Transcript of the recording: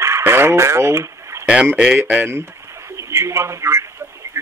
L-O-M-A-N.